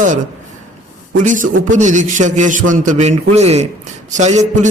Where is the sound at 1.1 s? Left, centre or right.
Right.